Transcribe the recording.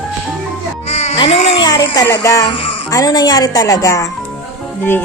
Anong nangyari talaga? Anong nangyari talaga?